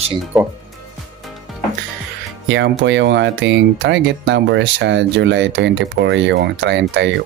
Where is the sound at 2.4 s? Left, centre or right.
Right.